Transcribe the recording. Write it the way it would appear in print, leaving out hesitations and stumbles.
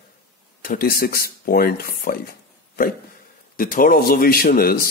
36.5, right? The third observation is